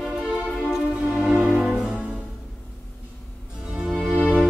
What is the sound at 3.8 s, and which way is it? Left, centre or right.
Music, centre.